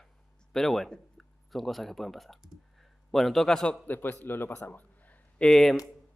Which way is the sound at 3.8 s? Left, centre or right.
Left.